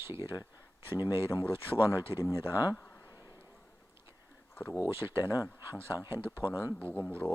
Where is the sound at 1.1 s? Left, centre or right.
Left.